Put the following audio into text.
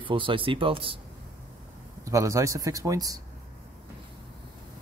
Full-size seatbelts, as well as ISOFIX points.